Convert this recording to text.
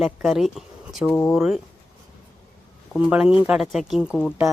ഇലക്കറി, ചോറ്, കുമ്പളങ്ങിയും കടച്ചക്കയും കൂട്ടാൻ.